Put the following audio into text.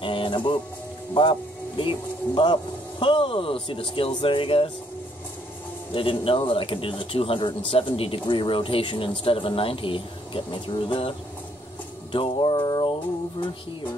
And a boop, bop, beep, bop. Oh, see the skills there, you guys? They didn't know that I could do the 270-degree rotation instead of a 90. Get me through the door over here.